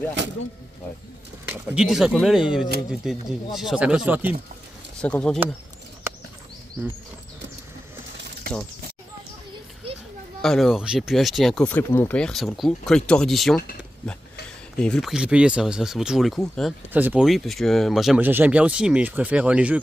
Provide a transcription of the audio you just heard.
C'est bon. Ouais. Dites ça combien c'est ça combien? 50 centimes. 50 centimes. Attends. Alors, j'ai pu acheter un coffret pour mon père, ça vaut le coup. Collector Edition. Et vu le prix que je l'ai payé, ça vaut toujours le coup. Hein. Ça c'est pour lui, parce que moi j'aime bien aussi, mais je préfère les jeux.